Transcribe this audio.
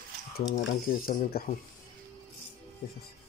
Aquí van arranque y sale el cajón. Eso es.